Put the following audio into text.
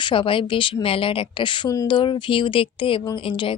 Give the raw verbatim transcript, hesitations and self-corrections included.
সবাই বেশ মেলার একটা সুন্দর ভিউ দেখতে এবং এনজয়।